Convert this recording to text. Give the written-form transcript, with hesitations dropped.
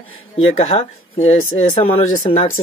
ये कहा ऐसा मानो जैसे नाक से।